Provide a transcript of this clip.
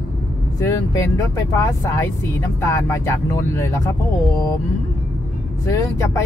ซึ่งเป็นรถไฟฟ้าสายสีน้ำตาลมาจากนนท์เลยล่ะครับผม ซึ่งจะไป